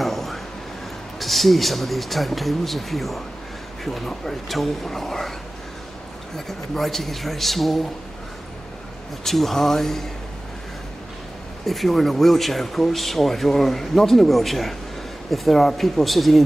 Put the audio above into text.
To see some of these timetables if you're not very tall, or look at the writing is very small, they're too high. If you're in a wheelchair, of course, or if you're not in a wheelchair, if there are people sitting in.